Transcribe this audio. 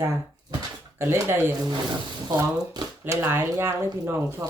จ้า ก็เลยได้อันของหลายๆอย่างเลยพี่น้องชอบ